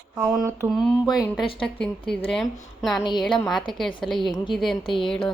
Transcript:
ಅವನು ತುಂಬ ಇಂಟ್ರೆಸ್ಟಾಗಿ ತಿಂತಿದ್ರೆ ನಾನು ಹೇಳೋ ಮಾತೇ ಕೇಳಿಸಲ್ಲ, ಹೆಂಗಿದೆ ಅಂತ ಹೇಳು.